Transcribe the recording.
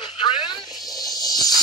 Friends?